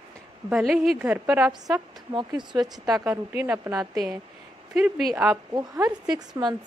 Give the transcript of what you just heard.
भले ही घर पर आप सख्त मौखिक स्वच्छता का रूटीन अपनाते हैं, फिर भी आपको हर 6 मंथ्स।